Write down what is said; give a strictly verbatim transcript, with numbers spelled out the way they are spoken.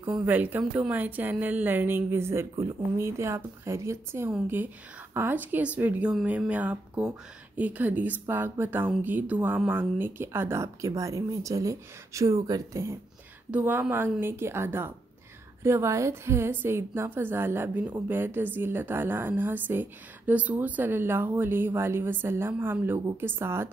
Welcome to my channel Learning with Zargul। उम्मीद है आप खैरियत से होंगे। आज के इस वीडियो में मैं आपको एक हदीस पाक बताऊंगी दुआ मांगने के आदाब के बारे में। चले शुरू करते हैं। दुआ मांगने के आदाब। रवायत है सैयदना फ़ज़ाला बिन उबैद रज़ी अल्लाह ताला अन्हा से रसूल सल्लल्लाहु अलैहि वसल्लम हम लोगों के साथ।